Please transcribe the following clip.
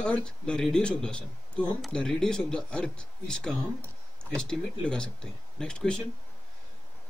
Earth, the radius of the sun. तो हम the radius of the earth इसका हम एस्टिमेट लगा सकते हैं। Next question.